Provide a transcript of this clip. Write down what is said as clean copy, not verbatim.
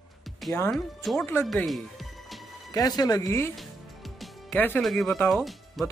कियान चोट लग गई, कैसे लगी, कैसे लगी बताओ।